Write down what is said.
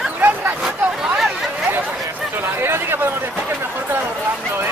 Dura un ratito guay, ¿eh? Eso sí que podemos decir que es mejor que la de Orlando, ¿eh?